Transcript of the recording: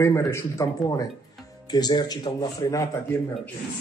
Premere sul tampone che esercita una frenata di emergenza.